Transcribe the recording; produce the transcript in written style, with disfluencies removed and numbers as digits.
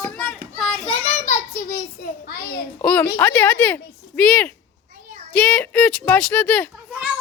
Onlar Paris. Fenerbahçe vs. Hayır. Oğlum hadi hadi. 1, 2, 3 başladı.